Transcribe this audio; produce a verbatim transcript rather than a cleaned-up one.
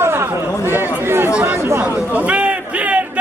Wypierdalaj!